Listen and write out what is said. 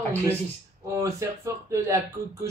À Crésis. Au serveur de la.